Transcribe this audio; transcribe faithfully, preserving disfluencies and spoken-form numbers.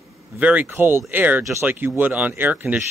very cold air, just like you would on air conditioning.